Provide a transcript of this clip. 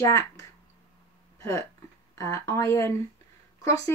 Jack put iron crosses.